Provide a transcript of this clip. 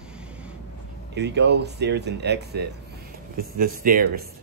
If you go stairs and exit, this is the stairs.